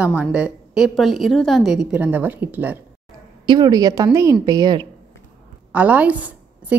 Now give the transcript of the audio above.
ஆண்டு ஏப்ரல் 20ஆம் தேதி பிறந்தவர் ஹிட்லர். இவருடைய தந்தையின் பெயர் அலாய்ஸ்.